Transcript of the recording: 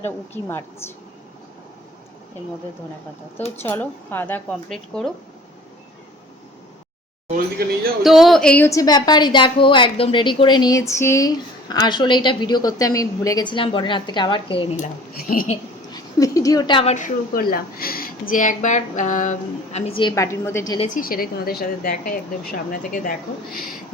উকি মারছে এর মধ্যে ধনে পাতা। তো চলো খাওয়া দাওয়া কমপ্লিট করো। তো এই হচ্ছে ব্যাপারই, দেখো একদম রেডি করে নিয়েছি। আসলে এটা ভিডিও করতে আমি ভুলে গেছিলাম, বরের হাত থেকে আবার কেড়ে নিলাম, ভিডিওটা আবার শুরু করলাম। যে একবার আমি যে বাটির মধ্যে ঢেলেছি সেটাই তোমাদের সাথে দেখাই, একদম সামনে থেকে দেখো।